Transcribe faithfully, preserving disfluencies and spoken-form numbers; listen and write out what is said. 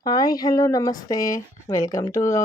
Hi, hello, నమస్తే. Welcome to.